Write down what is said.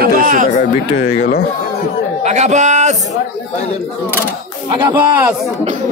3500 টাকায় বিক্রি হয়ে গেল। পাকা পাঁচ, পাকা পাঁচ।